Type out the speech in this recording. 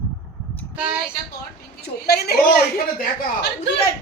এটা কর। চোখটা কিন্তু ও, এখানে দেখা।